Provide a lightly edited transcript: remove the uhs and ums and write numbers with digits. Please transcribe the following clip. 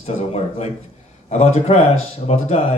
Doesn't work. Like, I'm about to crash, I'm about to die.